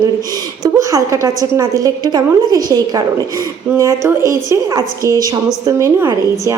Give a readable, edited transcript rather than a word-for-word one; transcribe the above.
তবু হালকা touch up না দিলে একটু কেমন লাগে, সেই কারণে। তো এই যে আজকে সমস্ত মেনু, আর এই যে।